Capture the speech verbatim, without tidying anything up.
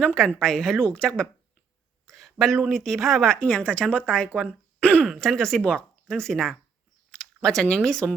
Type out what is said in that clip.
นำกันไปให้ลูกจักแบบ บรรลุนิติภาวะอิหยังถ้าฉันบ่ตายก่อน ฉันก็สิบอกจั่งซี้นะ ว่าฉันยังมีสม